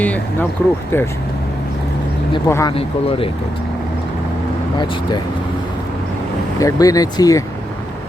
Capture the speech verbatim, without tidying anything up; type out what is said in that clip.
І навкруг теж непоганий колорит тут. Бачите, якби не ці.